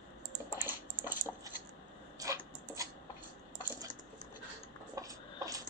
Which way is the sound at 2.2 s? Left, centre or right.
Centre.